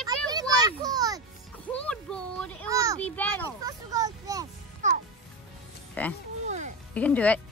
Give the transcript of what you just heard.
If it was cardboard, it would be better. It's supposed to go like this. Okay. You can do it.